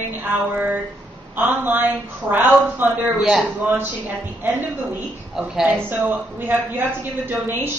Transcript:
Our online crowdfunder, which is launching at the end of the week. Okay. And so you have to give a donation.